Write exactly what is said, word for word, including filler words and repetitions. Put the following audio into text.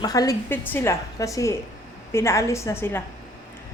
Makaligpit sila kasi pinaalis na sila.